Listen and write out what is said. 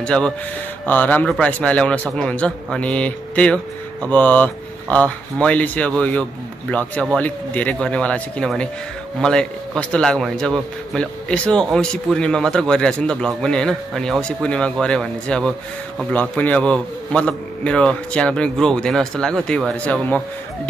चाहिँ अब राम्रो प्राइसमा ल्याउन सक्नुहुन्छ। अनि त्यही हो, अब मैले चाहिँ अब यो भ्लग चाहिँ अब अलिक धेरै गर्नेवाला छु, किनभने मलाई कस्तो लाग्यो भने चाहिँ अब मैले यसो औँसी पूर्णिमा मात्र गरिरहेको छु नि त भ्लग पनि हैन। अनि औँसी पूर्णिमा गरेँ भने चाहिँ अब भ्लग पनि अब मतलब मेरो च्यानल पनि ग्रो हुँदैन जस्तो लाग्यो। त्यही भएर चाहिँ अब म।